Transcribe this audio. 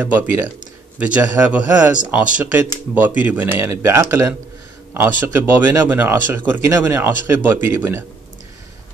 باپیره. وجه have و has عاشقت باپیری بونه، یعنی بعقلا عاشق بابه نبونه، عاشق کرکی نبونه، عاشق باپیری بونه.